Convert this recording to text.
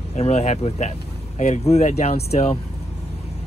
And I'm really happy with that. I gotta glue that down still.